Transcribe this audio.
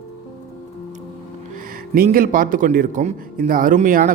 நீங்கள் பார்த்து கொண்டிருக்கும் இந்த அருமையான